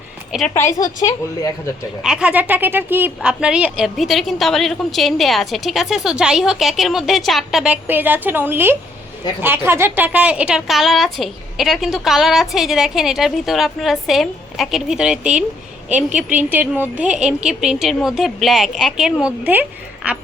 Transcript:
এটার প্রাইস হচ্ছে অনলি 1000 টাকা। 1000 টাকা। এটার কি আপনারই ভিতরে কিন্তু আবার এরকম চেন দেওয়া আছে, ঠিক আছে? সো যাই হোক, একের মধ্যে চারটা ব্যাগ পেয়ে যাচ্ছেন অনলি 1000 টাকায়। এটার কালার আছে, এটার কিন্তু কালার আছে। এই যে দেখেন, এটার ভিতর আপনারা সেম একের ভিতরে তিন, এমকে প্রিন্টের মধ্যে, এমকে প্রিন্টের মধ্যে ব্ল্যাক, একের মধ্যে।